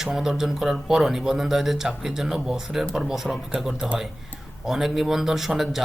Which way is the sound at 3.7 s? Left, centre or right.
Centre.